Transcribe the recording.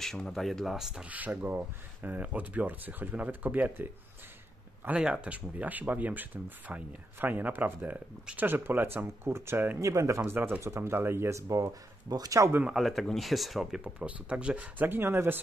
Się nadaje dla starszego odbiorcy, choćby nawet kobiety. Ale ja też mówię, ja się bawiłem przy tym fajnie, fajnie, naprawdę. Szczerze polecam, kurczę, nie będę wam zdradzał, co tam dalej jest, bo chciałbym, ale tego nie zrobię po prostu. Także Zaginione.